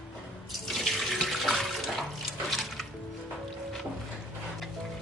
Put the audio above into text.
(no speech)